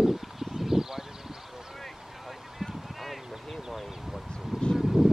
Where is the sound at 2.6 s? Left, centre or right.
Centre.